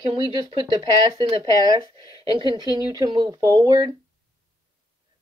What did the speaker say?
Can we just put the past in the past and continue to move forward?